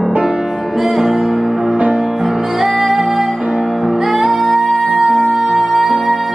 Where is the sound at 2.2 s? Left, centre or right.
Centre.